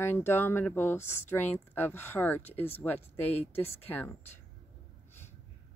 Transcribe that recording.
Our indomitable strength of heart is what they discount.